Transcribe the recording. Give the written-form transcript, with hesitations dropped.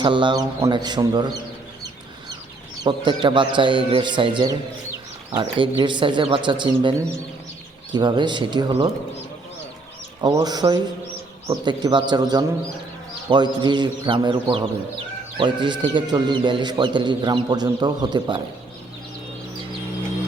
মাশাআল্লাহ অনেক সুন্দর। প্রত্যেকটা বাচ্চা এ গ্রেড সাইজের। আর এ গ্রেড সাইজের বাচ্চা চিনবেন কিভাবে, সেটি হলো অবশ্যই প্রত্যেকটি বাচ্চার ওজন 35 গ্রামের উপর হবে, 35 থেকে 40, 42, 45 গ্রাম পর্যন্ত হতে পারে।